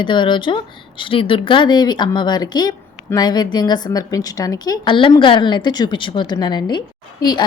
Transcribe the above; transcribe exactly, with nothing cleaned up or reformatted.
ఐదవ రోజు శ్రీ దుర్గాదేవి అమ్మవారికి నైవేద్యంగా సమర్పించడానికి అల్లం గారెలను అయితే చూపించబోతున్నానండి. ఈ.